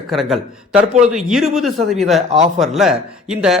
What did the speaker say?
சக்கரங்கள் தற்பொழுது 20% ஆஃபர்ல இந்த.